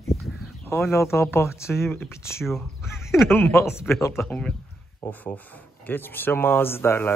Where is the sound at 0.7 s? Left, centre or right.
Centre.